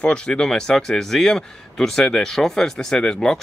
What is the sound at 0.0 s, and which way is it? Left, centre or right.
Speech, centre.